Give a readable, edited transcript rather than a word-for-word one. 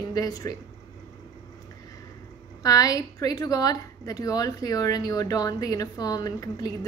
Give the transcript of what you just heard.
The history. I pray to God that you all clear and you adorn the uniform and complete.